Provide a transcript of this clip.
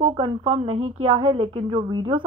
को कंफर्म नहीं किया है, लेकिन जो वीडियो।